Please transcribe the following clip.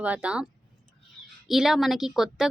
తర్వాత ఇలా మనకి కొత్త.